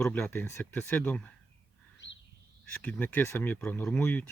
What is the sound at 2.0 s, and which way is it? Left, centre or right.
Bird, left.